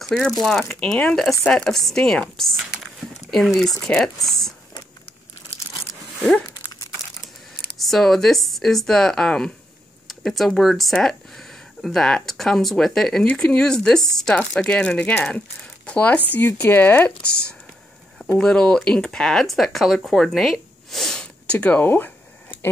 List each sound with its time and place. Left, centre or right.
0.0 s speech: centre
6.5 s crumpling: left
7.7 s speech: centre; by 17.1 s left
18.4 s speech: centre
20.9 s snort: centre; by 22.1 s left